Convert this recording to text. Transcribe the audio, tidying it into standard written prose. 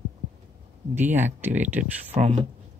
deactivated from